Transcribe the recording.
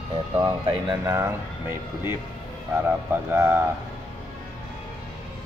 Ito ang kainan ng Maple Leaf para pag